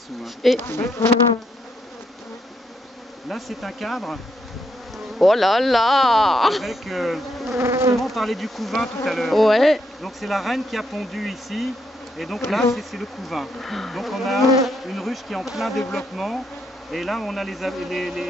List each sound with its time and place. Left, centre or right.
0.2 s insect: centre
0.7 s bee: left
3.3 s insect: centre
7.5 s bee: right
7.9 s insect: centre